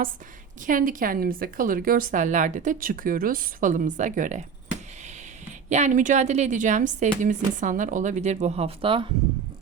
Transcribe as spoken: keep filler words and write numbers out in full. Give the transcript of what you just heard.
Kendi kendimize kalır görsellerde de çıkıyoruz falımıza göre. Yani mücadele edeceğimiz sevdiğimiz insanlar olabilir bu hafta.